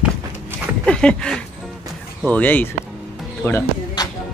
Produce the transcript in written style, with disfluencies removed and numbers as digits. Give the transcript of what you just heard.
हो गया इसे थोड़ा।